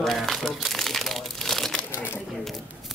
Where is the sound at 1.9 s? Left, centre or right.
Left.